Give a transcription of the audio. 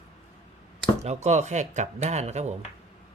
เราก็แค่กลับด้านนะครับผม